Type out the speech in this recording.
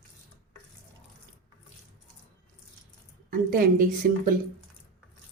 అంతే అండి, సింపుల్.